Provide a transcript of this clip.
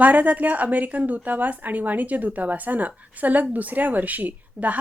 भारतातल्या अमेरिकन दूतावास आणि वाणिज्य दूतावासानं सलग दुसऱ्या वर्षी 10.